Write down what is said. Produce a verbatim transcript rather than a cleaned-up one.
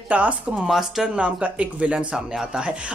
Task master नाम का एक विलन सामने आता है।